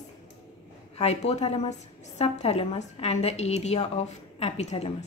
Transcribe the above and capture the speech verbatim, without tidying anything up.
Hypothalamus, subthalamus and the area of epithalamus.